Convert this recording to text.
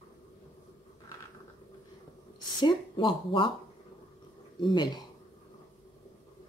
السر وهو الملح.